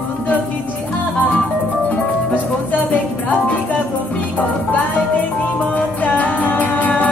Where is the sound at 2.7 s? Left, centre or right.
Left.